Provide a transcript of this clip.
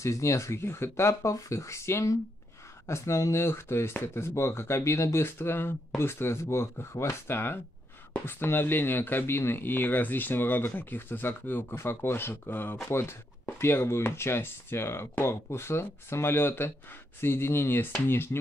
Из нескольких этапов, их 7 основных, то есть это сборка кабины быстрая, быстрая сборка хвоста, установление кабины и различного рода каких-то закрылков, окошек под первую часть корпуса самолета, соединение с нижним.